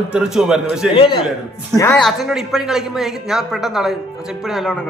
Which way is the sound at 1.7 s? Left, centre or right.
Centre.